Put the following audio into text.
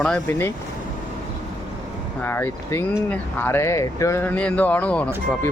പിന്നെ I think 6-8 മണി എന്തോ ആണ് തോന്നുന്നു. ഇപ്പോൾ.